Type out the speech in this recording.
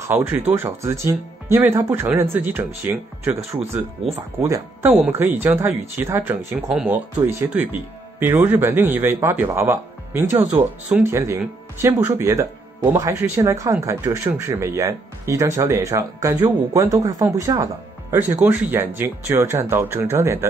豪掷多少资金，因为他不承认自己整形，这个数字无法估量。但我们可以将他与其他整形狂魔做一些对比，比如日本另一位芭比娃娃，名叫做松田玲。先不说别的，我们还是先来看看这盛世美颜，一张小脸上感觉五官都快放不下了，而且光是眼睛就要占到整张脸的。